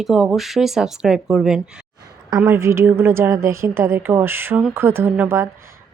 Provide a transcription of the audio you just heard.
অবশ্যই সাবস্ক্রাইব করবেন। আমার ভিডিওগুলো যারা দেখেন তাদেরকে অসংখ্য ধন্যবাদ।